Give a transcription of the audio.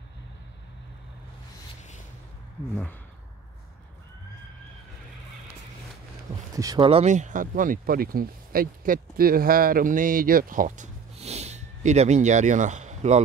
Na. Ott is valami. Hát van itt parikunk. 1, 2, 3, 4, 5, 6. Ide mindjárt jön a Lalu.